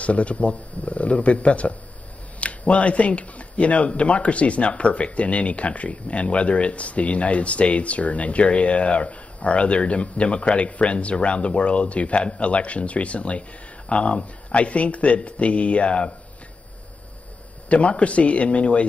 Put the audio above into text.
A little bit better? Well, I think, democracy is not perfect in any country, and whether it's the United States or Nigeria or our other democratic friends around the world who've had elections recently. I think that the democracy in many ways